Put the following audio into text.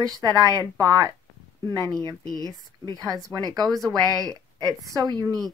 Wish that I had bought many of these because when it goes away, it's so unique.